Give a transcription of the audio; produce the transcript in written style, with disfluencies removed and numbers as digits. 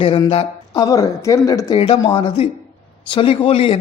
இருந்தார். அவர் தேர்ந்தெடுத்த இடமானது சொலிகோலி.